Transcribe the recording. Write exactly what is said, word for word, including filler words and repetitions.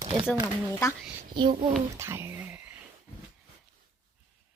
죄송합니다. 이거 달.